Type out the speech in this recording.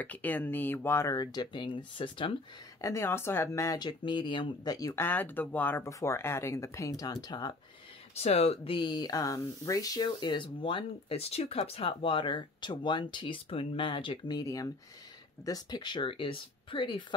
In the water dipping system. And they also have magic medium that you add to the water before adding the paint on top. So the ratio is 2 cups hot water to 1 teaspoon magic medium. This picture is pretty